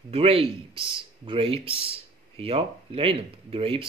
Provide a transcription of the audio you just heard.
Grapes، grapes هي العنب، grapes.